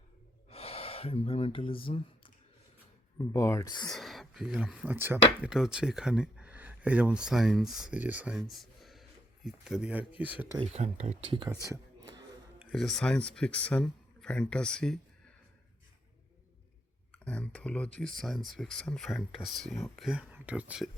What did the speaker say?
এনভায়রনমেন্টালিজম, birds পেয়ে গেলাম। আচ্ছা, এটা হচ্ছে এখানে এই যেমন সায়েন্স, এই যে সায়েন্স ইত্যাদি আর কি, সেটা এখানটায় ঠিক আছে। এই যে science fiction, fantasy, anthology, science fiction, fantasy, okay, এটা হচ্ছে।